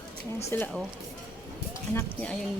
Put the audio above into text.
Ayan sila oh. Anak niya ayun.